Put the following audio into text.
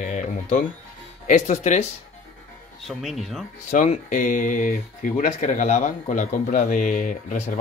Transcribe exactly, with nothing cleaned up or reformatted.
Un montón. Estos tres Son minis, ¿no? Son eh, figuras que regalaban con la compra de reserva.